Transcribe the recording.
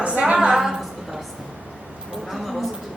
Комунальне господарство. Програма розвитку.